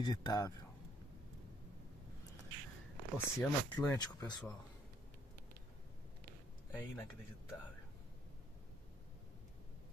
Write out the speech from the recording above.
Inacreditável. Oceano Atlântico, pessoal. É inacreditável.